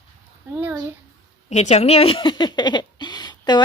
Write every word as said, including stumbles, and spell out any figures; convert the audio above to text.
นิ้ว เห็นสองนิ้ว ตัว